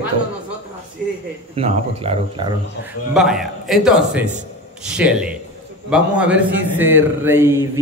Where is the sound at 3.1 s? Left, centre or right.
Centre.